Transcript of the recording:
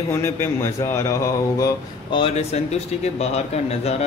होने पे मज़ा आ रहा होगा। और संतुष्टि के बाहर का नज़ारा।